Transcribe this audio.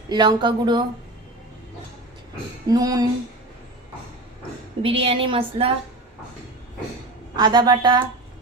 লঙ্কা গুঁড়ো, নুন, বিরিয়ানি মশলা, আদা বাটা।